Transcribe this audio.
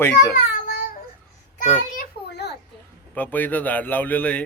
पपईचं. काळे फुलं होते. पपईचं झाड लावलेलं आहे.